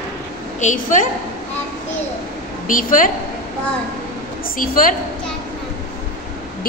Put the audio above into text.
A for apple. B for ball. C for cat. D.